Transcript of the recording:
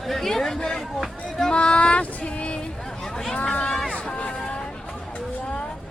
মা।